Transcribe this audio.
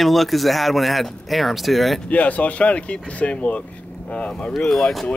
Look as it had when it had A-arms too, right? Yeah, so I was trying to keep the same look. I really like the way